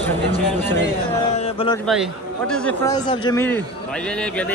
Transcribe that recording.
Baloch bhai, what is the price of Jamiri?